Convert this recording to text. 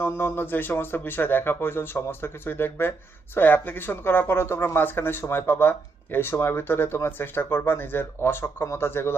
অন্য অন্য যে সমস্ত বিষয় দেখা প্রয়োজন সমস্ত কিছুই দেখবে। সো অ্যাপ্লিকেশন করার পরেও তোমরা মাঝখানে সময় পাবা। এই সময়ের ভিতরে তোমরা চেষ্টা করবা নিজের অসক্ষমতা যেগুলো।